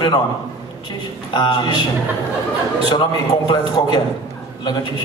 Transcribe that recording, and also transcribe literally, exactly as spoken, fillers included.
Sobrenome? Tisha. Ah. Tisha. Seu nome completo qual que é? Lagartixa.